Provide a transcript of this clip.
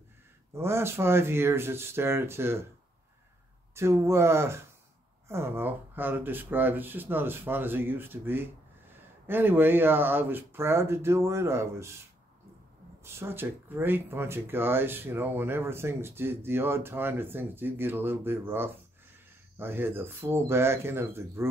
The last 5 years, it started to I don't know how to describe it. It's just not as fun as it used to be. Anyway, I was proud to do it. I was such a great bunch of guys. You know, whenever things did, the odd time that things did get a little bit rough, I had the full backing of the group.